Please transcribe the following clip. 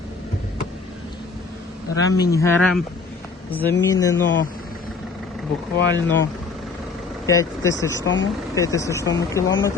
Ремінь ГРМ замінено буквально 5 тисяч тому, 5 тисяч тому кілометрів.